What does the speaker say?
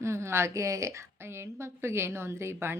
ಹಾಗೆ ಹೆಣ್ಮಕ್ಳಿಗೆ ಏನು ಅಂದರೆ ಈ ಬಾಣಂತಿ.